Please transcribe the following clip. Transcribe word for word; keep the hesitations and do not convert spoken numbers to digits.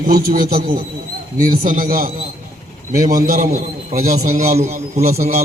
కూల్చివేతకు నిరసనగా మేమందరము ప్రజా సంఘాలు, కుల సంఘాలు.